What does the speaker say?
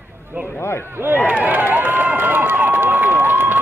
Vai.